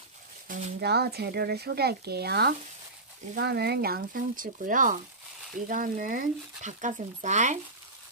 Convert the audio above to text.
먼저 재료를 소개할게요. 이거는 양상추고요. 이거는 닭가슴살.